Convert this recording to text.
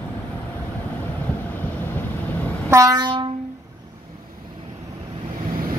(no speech)